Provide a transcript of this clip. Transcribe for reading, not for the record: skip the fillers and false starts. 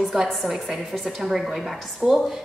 Got so excited for September and going back to school.